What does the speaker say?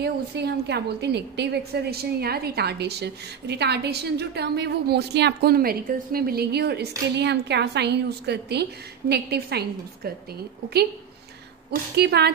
उसे हम क्या बोलते हैं, नेगेटिव एक्सेलरेशन या रिटार्डेशन। रिटार्डेशन जो टर्म है वो मोस्टली आपको न्यूमेरिकल्स में मिलेगी और इसके लिए हम क्या साइन यूज करते हैं, negative sign use करते हैं। ओके, उसके बाद।